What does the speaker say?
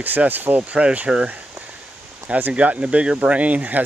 Successful predator. Hasn't gotten a bigger brain,